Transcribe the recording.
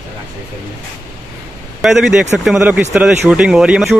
Guys अभी देख सकते हो मतलब किस तरह से शूटिंग हो रही है।